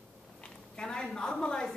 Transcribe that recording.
Can I normalize